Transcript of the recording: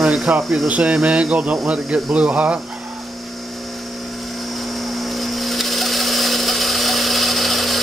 Try and copy the same angle, don't let it get blue hot.